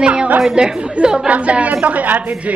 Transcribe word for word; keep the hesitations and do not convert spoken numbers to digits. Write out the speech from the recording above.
Na yung order mo. Sobrang dami. Actually, Ito kay Ate J.